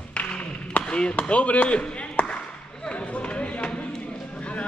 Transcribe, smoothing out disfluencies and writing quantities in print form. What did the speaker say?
Dobrý.